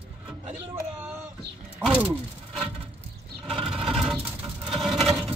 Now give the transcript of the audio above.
علی برو بالا.